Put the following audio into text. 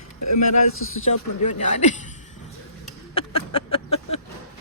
Ömer Halis'e suç atma diyorsun yani.